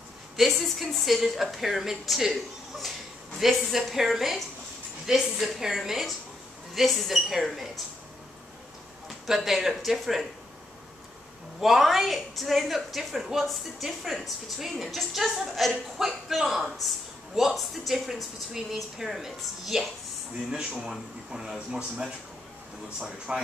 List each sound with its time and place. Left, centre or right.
0.4 s a woman's voice: centre
9.2 s a woman's voice: centre
11.6 s a woman's voice: centre
21.5 s speech: right
23.3 s speech: right